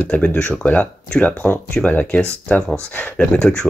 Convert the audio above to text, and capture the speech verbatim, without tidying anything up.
Tablette de chocolat, tu la prends, tu vas à la caisse, t'avances. La méthode.